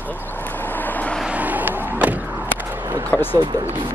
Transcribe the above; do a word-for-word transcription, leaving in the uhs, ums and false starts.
The car's so dirty.